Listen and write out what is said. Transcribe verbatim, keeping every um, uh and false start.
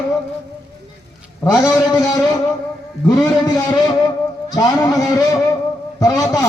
రాఘవరెడ్డి గారు, గురురెడ్డి గారు, చానన్న గారు, తర్వాత.